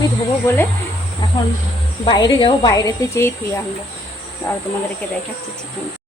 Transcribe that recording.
ধোবো বলে এখন বাইরে যাবো, বাইরেতে যেয়েই ধুয়ে আনবো। আর তোমাদেরকে দেখাচ্ছি চিকেন।